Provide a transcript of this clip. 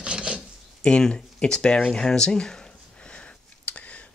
in its bearing housing.